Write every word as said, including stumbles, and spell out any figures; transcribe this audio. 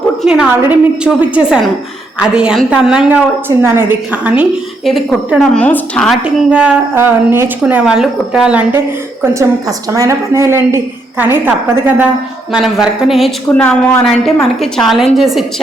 నేను ఆల్రెడీ మీకు చూపించేశాను అది ఎంత అందంగా వచ్చింది అనేది. కానీ ఇది కుట్టడము స్టార్టింగ్గా నేర్చుకునే వాళ్ళు కుట్టాలంటే కొంచెం కష్టమైన పనేలేండి. కానీ తప్పదు కదా, మనం వర్క్ నేర్చుకున్నాము అని అంటే మనకి ఛాలెంజెస్ ఇచ్చే.